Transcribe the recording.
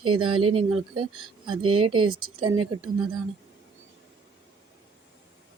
ചെയ്താൽ നിങ്ങൾക്ക് അതേ ടേസ്റ്റിൽ തന്നെ കിട്ടുന്നതാണ്.